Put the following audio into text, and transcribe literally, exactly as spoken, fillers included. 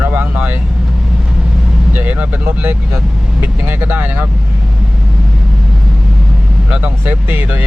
ระวังหน่อย อย่าเห็นว่าเป็นรถเล็กจะบิดยังไงก็ได้นะครับ เราต้อง safety ตัวเอง.